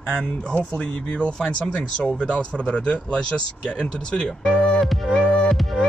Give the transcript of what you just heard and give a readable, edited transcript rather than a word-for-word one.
And hopefully we will find something. So without further ado, let's just get into this video.